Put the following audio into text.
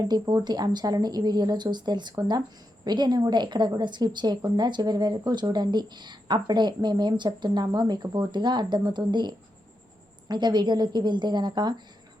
పూర్తి అంశాలను ఈ వీడియోలో చూసి తెలుసుకుందాం. వీడియోని కూడా ఎక్కడ కూడా స్కిప్ చేయకుండా చివరి వరకు చూడండి. అప్పుడే మేమేం చెప్తున్నామో మీకు పూర్తిగా అర్థమవుతుంది. ఇక వీడియోలోకి వెళ్తే గనక,